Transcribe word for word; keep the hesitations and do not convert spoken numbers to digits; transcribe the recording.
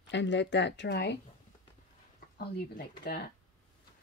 And let that dry. I'll leave it like that.